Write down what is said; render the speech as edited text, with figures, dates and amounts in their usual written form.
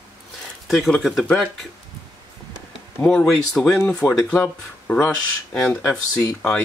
Take a look at the back. More ways to win for the club, Rush and FCIL.